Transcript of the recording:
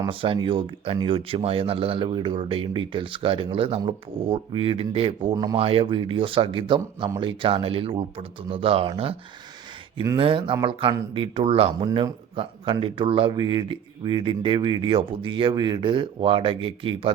അനുയോജ്യമായ നല്ല നല്ല വീടുകളുടെയും ഡീറ്റെയിൽസ് കാര്യങ്ങൾ നമ്മൾ വീടിന്റെ പൂർണ്ണമായ വീഡിയോ സഹിതം നമ്മൾ ഈ ചാനലിൽ ഉൾപ്പെടുത്തുന്നതാണ്. ഇന്ന് നമ്മൾ മുന്നേ കണ്ടിട്ടുള്ള വീടിന്റെ വീഡിയോ, പുതിയ വീട് വാടകയ്ക്ക്.